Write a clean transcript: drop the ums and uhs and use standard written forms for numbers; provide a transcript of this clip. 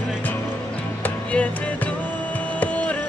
ये फितूर।